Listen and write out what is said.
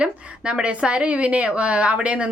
നമ്മുടെ സരയുവിനെ അവിടെ നിന്ന്.